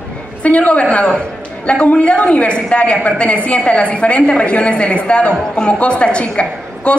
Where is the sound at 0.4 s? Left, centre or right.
Left.